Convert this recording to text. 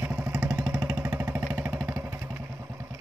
(no speech)